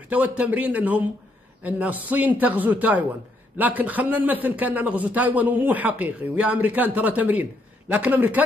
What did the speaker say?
محتوى التمرين ان الصين تغزو تايوان، لكن خلينا نمثل كأننا نغزو تايوان ومو حقيقي، ويا أمريكان ترى تمرين، لكن أمريكان.